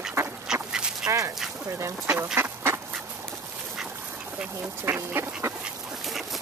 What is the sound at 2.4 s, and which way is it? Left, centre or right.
Duck, right.